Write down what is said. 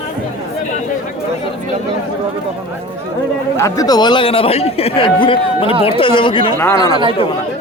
আর তো ভয় লাগে না ভাই, মানে ভর্তায় যাবো কিনা? না না না, ভর্তা হবে না।